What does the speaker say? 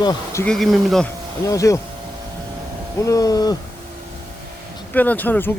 지게김입니다. 안녕하세요. 오늘 특별한 차를 소개.